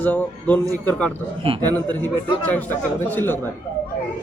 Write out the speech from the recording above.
जेव्हा 2 एकर काढतं, त्यानंतर ही बॅटरी 40 टक्क्यापर्यंत शिल्लक राहते.